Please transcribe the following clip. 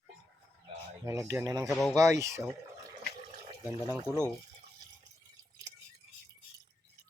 Nalagyan na ng sabaw, guys. Oh. Ganda ng kulo.